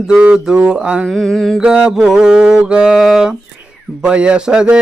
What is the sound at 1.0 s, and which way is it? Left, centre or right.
Mantra, centre.